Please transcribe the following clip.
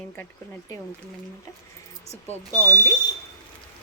కట్టుకున్నట్టే ఉంటుందన్నమాట. సూపర్గా ఉంది.